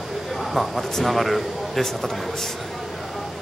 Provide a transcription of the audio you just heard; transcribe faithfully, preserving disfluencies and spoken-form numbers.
まあ、またつながるレースだったと思います。